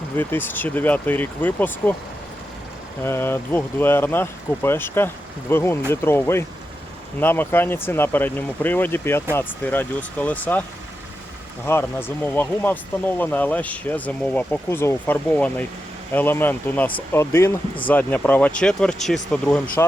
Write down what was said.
2009 рік випуску. Двохдверна купешка, двигун літровий, на механіці, на передньому приводі, 15 радіус колеса. Гарна зимова гума встановлена, але ще зимова. По кузову фарбований елемент у нас один, задня права четверть, чисто другим шаром.